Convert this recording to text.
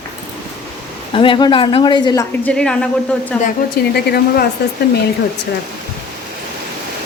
আমি এখন রান্নাঘরে এই যে লাইট জ্বেলেই রান্না করতে হচ্ছে। দেখো চিনিটা কীরকমভাবে আস্তে আস্তে মেল্ট হচ্ছে, দেখো।